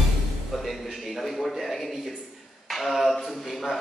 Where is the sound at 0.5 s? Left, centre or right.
Centre.